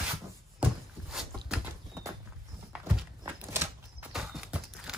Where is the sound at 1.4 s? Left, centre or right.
Centre.